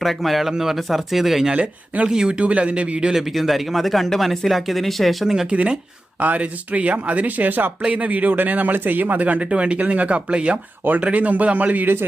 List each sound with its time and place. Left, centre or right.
0.0 s speech: centre
2.0 s speech: centre
2.4 s speech: right
3.3 s speech: centre
5.2 s speech: centre
5.5 s speech: right
7.8 s speech: right
11.0 s speech: right